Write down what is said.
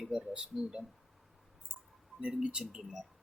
இவர் ரஷினியிடம் நெருங்கிச் சென்றுள்ளார்.